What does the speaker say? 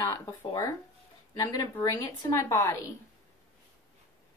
Not before. And I'm going to bring it to my body.